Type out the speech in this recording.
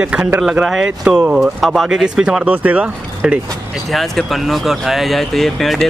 खंडर लग रहा है। तो अब आगे की स्पीच हमारा दोस्त देगा। रेडी। इतिहास के पन्नों को उठाया जाए तो ये पेड़ देख।